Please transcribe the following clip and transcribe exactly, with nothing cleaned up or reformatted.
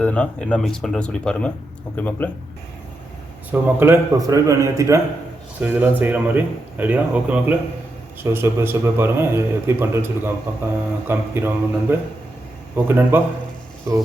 நான் என்ன மிக்ஸ் பண்ணுறேன்னு சொல்லி பாருங்கள். ஓகே மக்களே. ஸோ மக்களே, இப்போ ஃப்ரை பண்ணி ஏற்றிட்டேன். ஸோ இதெல்லாம் செய்கிற மாதிரி ஐடியா. ஓகே மக்களே. So step by ஸ்டெப்பாக பாருங்கள், எப்படி பண்ணுறேன்னு சொல்லி காமிக்கிறோம் நண்பே. ஓகே நண்பா. ஸோ.